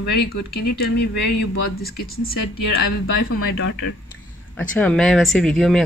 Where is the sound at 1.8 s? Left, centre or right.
Left.